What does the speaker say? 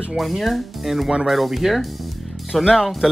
One here and one right over here. So now the